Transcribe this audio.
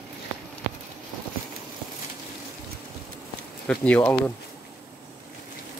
Rất nhiều ong luôn.